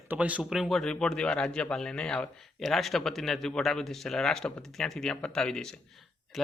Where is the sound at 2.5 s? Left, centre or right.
Centre.